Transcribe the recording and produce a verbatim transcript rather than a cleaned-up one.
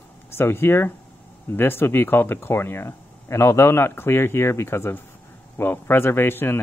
So here, this would be called the cornea. And although not clear here because of, well, preservation.